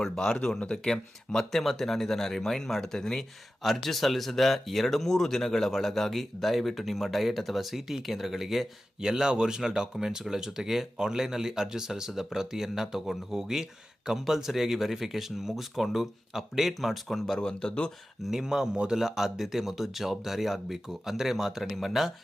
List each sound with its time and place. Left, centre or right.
0.0 s speech: centre
9.0 s speech: centre
17.3 s speech: left
18.3 s speech: centre